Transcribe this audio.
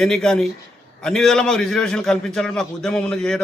దేనికి కానీ అన్ని విధాలా మాకు రిజర్వేషన్లు కల్పించాలని మాకు ఉద్యమం ఉన్నది చేయడం.